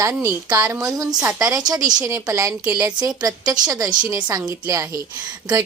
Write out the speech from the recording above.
कारमधून साताऱ्याच्या दिशेने पलायन केल्याचे प्रत्यक्षदर्शीने सांगितले आहे.